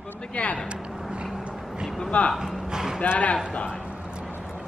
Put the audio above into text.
Keep them together. Keep them up. Keep that outside.